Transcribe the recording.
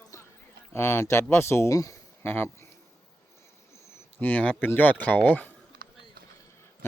จัดว่าสูงนะครับ นี่ครับเป็นยอดเขา